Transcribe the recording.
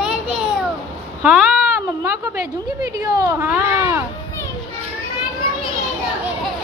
हाँ मम्मा को भेजूंगी वीडियो। हाँ।